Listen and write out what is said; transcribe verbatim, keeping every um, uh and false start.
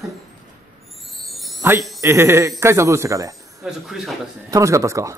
はい、えー、カイさんどうでしたかね。ちょっと苦しかったですね。楽しかったですか？